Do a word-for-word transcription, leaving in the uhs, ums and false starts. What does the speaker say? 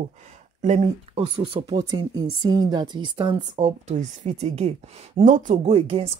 Let me also support him in seeing that he stands up to his feet again, not to go against.